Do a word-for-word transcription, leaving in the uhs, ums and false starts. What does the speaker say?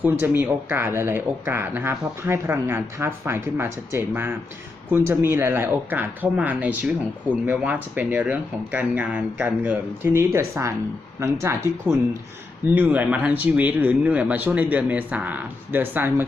คุณจะมีโอกาสหลาย ๆ โอกาสนะฮะเพราะไพ่พลังงานธาตุไฟขึ้นมาชัดเจนมาก คุณจะมีหลาย ๆ โอกาสเข้ามาในชีวิตของคุณไม่ว่าจะเป็นในเรื่องของการงานการเงิน ทีนี้ The Sun หลังจากที่คุณเหนื่อยมาทั้งชีวิต หรือเหนื่อยมาช่วงในเดือนเมษา The Sun มัน